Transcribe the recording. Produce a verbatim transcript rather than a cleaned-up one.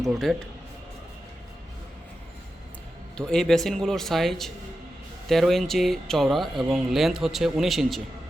Imported. তো এই বেসিনগুলোর size তেরো ইঞ্চি চওড়া এবং লেন্থ হচ্ছে উনিশ ইঞ্চি।